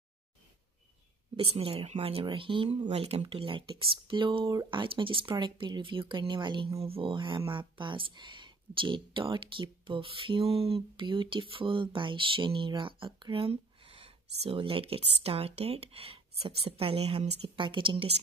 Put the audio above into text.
बिस्मिल्लाहिर्रहमानिर्रहीम, welcome to Let Explore। आज मैं जिस प्रोडक्ट पे रिव्यू करने वाली हूँ वो है हमारे पास जे डॉट की perfume Beautiful by Shaniera Akram। So let get started। सबसे पहले हम इसकी पैकेजिंग।